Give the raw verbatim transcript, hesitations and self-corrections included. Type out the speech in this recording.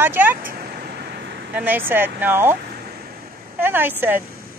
Project? And they said, no. And I said,